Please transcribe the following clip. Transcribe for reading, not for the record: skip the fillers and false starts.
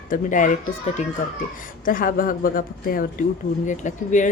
तर मी डायरेक्टच कटिंग करते. तर हा भाग बघा, फक्त यावरती उठवून घेतला की वेळ.